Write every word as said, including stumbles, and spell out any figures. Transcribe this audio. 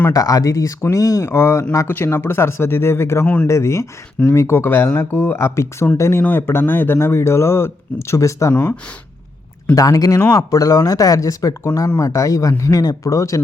అనమాట. అది తీసుకుని నాకు చిన్నప్పుడు సరస్వతీదేవి విగ్రహం ఉండేది. మీకు ఒకవేళ నాకు ఆ పిక్స్ ఉంటే నేను ఎప్పుడన్నా ఏదన్నా వీడియోలో చూపిస్తాను. దానికి నేను అప్పట్లోనే తయారు చేసి పెట్టుకున్నాను అనమాట. ఇవన్నీ నేను ఎప్పుడో చిన్న.